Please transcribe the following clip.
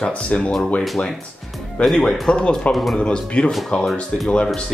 Got similar wavelengths. But anyway, purple is probably one of the most beautiful colors that you'll ever see.